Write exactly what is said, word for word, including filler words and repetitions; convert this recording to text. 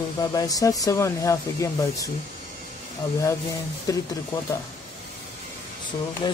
If I bisect seven and a half again by two, I'll be having three three quarter. So let's